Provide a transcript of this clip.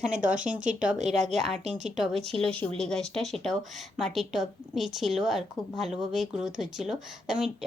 এখানে 10 ইঞ্চির টব, এর আগে 8 ইঞ্চির টবে ছিল শিউলি গাছটা, সেটাও মাটির টবই ছিল আর খুব ভালোভাবেই গ্রোথ হচ্ছিলো। আমি।